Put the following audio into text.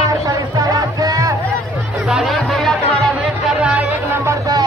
सरिस्ताबाद के राजेश भैया तुम्हारा वेट कर रहा है 1 नंबर पर।